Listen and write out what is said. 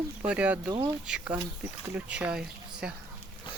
По рядочкам підключаються.